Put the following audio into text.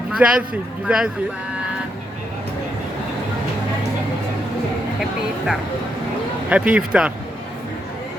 Güzelsin, güzelsin. Happy Iftar. Happy iftar.